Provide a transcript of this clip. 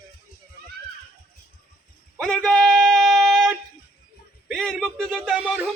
অনারগার্ড বীর মুক্তিযোদ্ধা মরহুম।